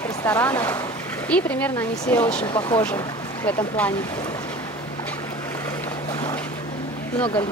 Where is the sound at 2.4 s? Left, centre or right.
Centre.